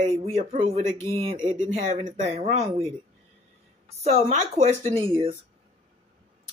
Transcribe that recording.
We approve it again. It didn't have anything wrong with it. So my question is,